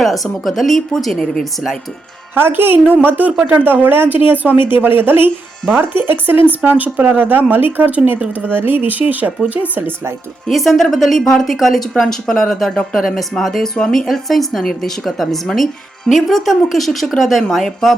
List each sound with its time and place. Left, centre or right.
0.0 s a woman's voice: centre
2.3 s a woman's voice: right
6.7 s a woman's voice: right
10.5 s a woman's voice: centre